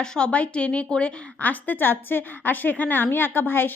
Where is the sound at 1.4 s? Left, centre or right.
Left.